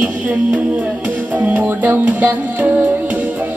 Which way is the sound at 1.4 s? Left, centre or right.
Right.